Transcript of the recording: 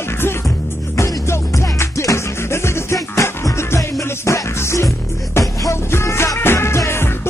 Many dope tactics, and niggas can't fuck with the game in this rap shit. 8 whole years I've been down.